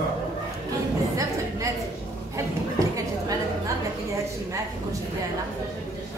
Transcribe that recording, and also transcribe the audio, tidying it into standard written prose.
كاين بزاف تاع البنات بحال ديك البنت اللي كانت جات معنا ديك النهار، قالت لي هادشي ما كيكونش حدانا.